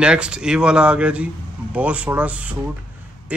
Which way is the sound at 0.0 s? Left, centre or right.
Centre.